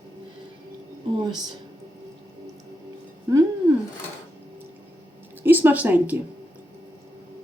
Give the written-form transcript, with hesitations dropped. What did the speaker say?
Ось. І смачненькі.